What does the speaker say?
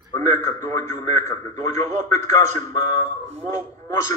Nekad dođu, nekad ne dođu, ali opet kažem, može.